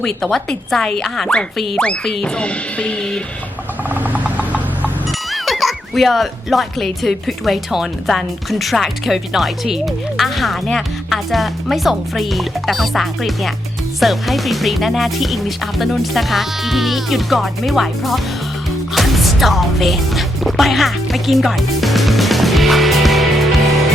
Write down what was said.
วิดแต่ว่าติดใจอาหารส่งฟรี ส่งฟรี ส่งฟรี We are likely to put weight on than contract COVID-19. อาหารเนี่ยอาจจะไม่ส่งฟรี แต่ภาษาอังกฤษเนี่ย เสิร์ฟให้ฟรี ๆ แน่ ๆ ที่ English Afternoons นะคะ EP นี้หยุดก่อนไม่ไหวเพราะ I'm starving. ไปค่ะ ไปกินก่อน